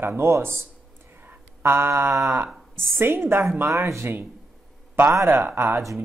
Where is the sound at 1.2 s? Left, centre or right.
Right.